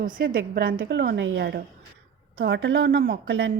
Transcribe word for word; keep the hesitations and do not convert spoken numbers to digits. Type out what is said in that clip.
చూసి దిగ్భ్రాంతికి లోనయ్యాడు. తోటలో ఉన్న మొక్కలన్నీ.